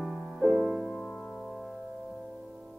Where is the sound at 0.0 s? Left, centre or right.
Centre.